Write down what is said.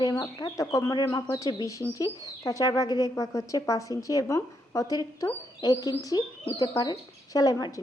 এই মাপটা। তো কোমরের মাপ হচ্ছে 20 ইঞ্চি, তার 4 ভাগের 1 ভাগ হচ্ছে 5 ইঞ্চি এবং অতিরিক্ত 1 ইঞ্চি নিতে পারেন সেলাই মার্জিন।